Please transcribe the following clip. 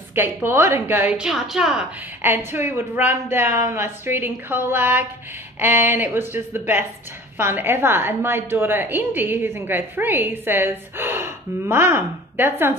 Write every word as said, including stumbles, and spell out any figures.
Skateboard and go cha cha, and Tui would run down my street in Colac, and it was just the best fun ever. And my daughter Indy, who's in grade three, says, oh, Mum, that sounds